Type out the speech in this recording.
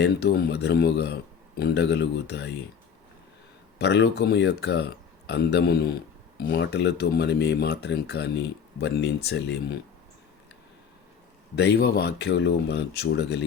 ఎంతో మధురముగా ఉండగలుగుతాయి. పరలోకము యొక్క అందమును మాటలతో మనమే మాత్రం కానీ వర్ణించలేము. దైవ వాక్యంలో మనం చూడగలిగే.